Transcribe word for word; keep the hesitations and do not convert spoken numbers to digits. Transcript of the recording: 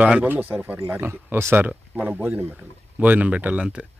పది మంది వస్తారు ఫర్ లారీకి. వస్తారు. మనం భోజనం పెట్టాలి. భోజనం పెట్టాలి అంతే.